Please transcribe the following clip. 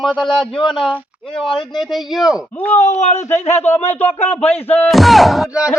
મસાલા જો ને એ વાળી જ નહીં થઈ ગયો. મું વાળું થઈ જાય તો અમે તો કણ ભાઈ છે. એવું જ લાગે.